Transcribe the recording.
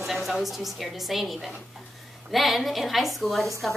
I was always too scared to say anything. Then, in high school, I discovered